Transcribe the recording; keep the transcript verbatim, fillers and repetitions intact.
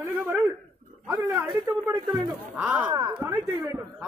மெழுகுவருள் அதில் அடித்து முன்படுத்த வேண்டும், அனை செய்ய வேண்டும்.